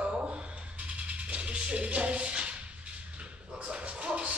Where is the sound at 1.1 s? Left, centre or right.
Right.